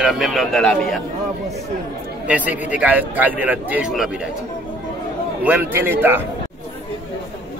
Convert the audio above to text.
Menm nan lame a. Ensekirite ka rive nan 2 jou nan peyi Dayiti. Mwen m te leta.